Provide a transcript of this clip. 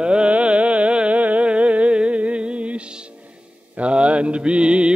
And be